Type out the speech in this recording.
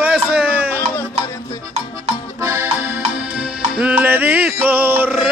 Ese. Le dijo.